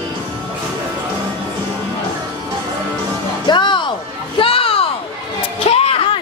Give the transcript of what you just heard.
Go! Go! Cat!